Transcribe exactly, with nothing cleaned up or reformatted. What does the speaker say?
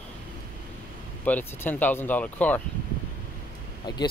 But it's a ten thousand dollar car. I guess.